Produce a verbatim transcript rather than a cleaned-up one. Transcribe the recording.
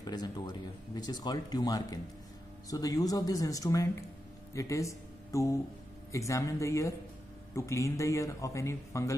Present over here, which is called Tumarkin. So the use of this instrument, it is to examine the ear, to clean the ear of any fungal.